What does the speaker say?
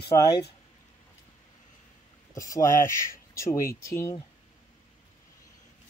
5, the Flash 218.